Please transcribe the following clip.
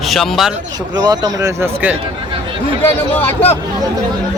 সোমবার, শুক্রবার তোমরা রয়েছে আজকে।